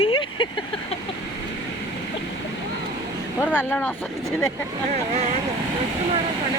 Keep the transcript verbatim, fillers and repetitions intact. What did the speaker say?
ഒരു നല്ലോണം ആസ്വദിച്ചത്. ഡ്രസ്സ് മാറാൻ സ്ഥലം.